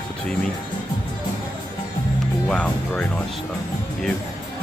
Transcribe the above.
Batumi. Wow, very nice view.